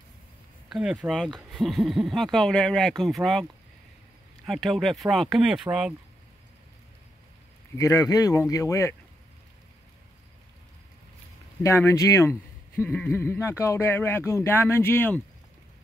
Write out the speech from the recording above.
Come here, frog. I call that raccoon frog. I told that frog, come here, frog. You get up here, you won't get wet. Diamond Jim. I call that raccoon Diamond Jim.